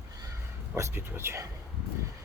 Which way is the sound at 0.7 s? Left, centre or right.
Right.